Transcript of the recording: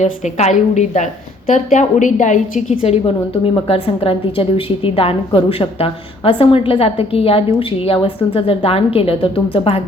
असते काळी उडीद डाळ, तर त्या उडीद डाळीची खिचडी बनवून तुम्ही मकर संक्रांतीच्या दिवशी ती दान करू शकता. असं म्हटलं जातं की या दिवशी या वस्तूंचं जर दान केलं तर तुमचं भाग्य.